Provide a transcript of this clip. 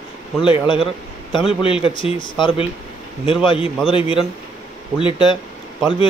முல்லை அழகர், தமிழ் புலிகள் கட்சி சார்பில் நிர்வாகி மதுரை வீரன் உள்ளிட்ட பல்வேறு.